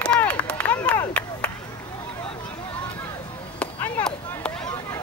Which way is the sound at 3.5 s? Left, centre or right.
Centre.